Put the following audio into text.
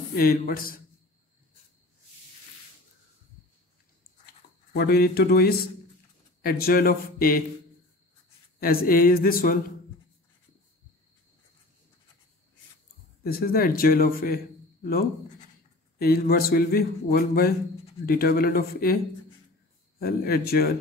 A inverse. What we need to do is adjoint of A, as A is this one, this is the adjoint of A. Now A inverse will be 1 by determinant of A L adjoint.